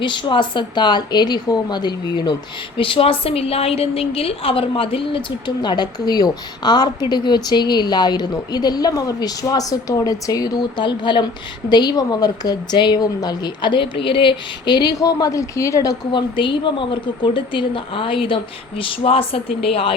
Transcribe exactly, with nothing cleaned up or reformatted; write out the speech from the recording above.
വിശ്വാസത്താൽ യെരീഹോ മതിൽ വീണു. വിശ്വാസമില്ലായിരുന്നെങ്കിൽ അവർ മതിലിന് ചുറ്റും നടക്കുകയോ ആർപ്പിടുകയോ ചെയ്യുകയില്ലായിരുന്നു. ഇതെല്ലാം അവർ വിശ്വാസത്തോടെ ചെയ്തു. തൽഫലം ദൈവം അവർക്ക് ജയവും നൽകി. അതേ പ്രിയരെ, യെരീഹോ മതിൽ കീഴടക്കുവാൻ ദൈവം അവർക്ക് കൊടുത്തിരുന്ന ആയുധം വിശ്വാസത്തിന്റെ.